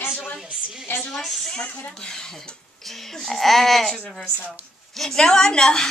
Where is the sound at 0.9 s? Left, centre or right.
Left.